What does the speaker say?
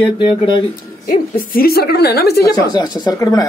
ایہہ کیہڑا جی؟ ایہہ سیریز سرکٹ بنایا نا مستری جی آپاں۔ اچھا، سرکٹ بنایا۔